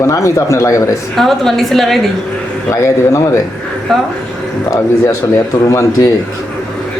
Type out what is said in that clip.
আমি তো আপনার লাগাই বেড়াইছি। আমার তোমার নিচে লাগাই দিই। লাগাই দিবেন আমারে? হ্যাঁ। ভাবি যে আসলে এত রোমান্টিক।